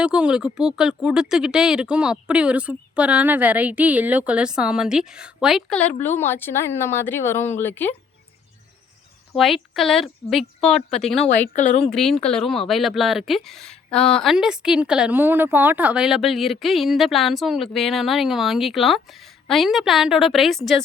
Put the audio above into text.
அளவுக்கு உங்களுக்கு பூக்கள் கொடுத்துக்கிட்டே இருக்கும். அப்படி ஒரு சூப்பரான variety yellow colour சாமந்தி. ஒயிட் கலர் ப்ளூம் ஆச்சுன்னா இந்த மாதிரி வரும் உங்களுக்கு. White colour big பாட் பார்த்திங்கன்னா ஒயிட் கலரும் க்ரீன் கலரும் அவைலபிளாக இருக்குது. And skin colour மூணு பாட் அவைலபிள் இருக்குது. இந்த பிளான்ஸும் உங்களுக்கு வேணும்னா நீங்கள் வாங்கிக்கலாம். இந்த பிளான்ட்டோட ப்ரைஸ் ஜஸ்ட்